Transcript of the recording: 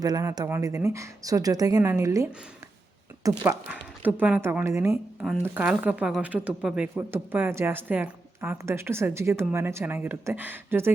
ಬೆಲ್ಲನ ತೊಗೊಂಡಿದ್ದೀನಿ. ಸೊ ಜೊತೆಗೆ ನಾನಿಲ್ಲಿ ತುಪ್ಪನ ತೊಗೊಂಡಿದ್ದೀನಿ. ಒಂದು 1/4 ಕಪ್ ಆಗೋಷ್ಟು ತುಪ್ಪ ಬೇಕು. ತುಪ್ಪ ಜಾಸ್ತಿ ಹಾಕಿದಷ್ಟು ಸಜ್ಜಿಗೆ ತುಂಬಾ ಚೆನ್ನಾಗಿರುತ್ತೆ. ಜೊತೆಗೆ.